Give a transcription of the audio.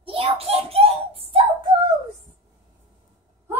You keep getting so close.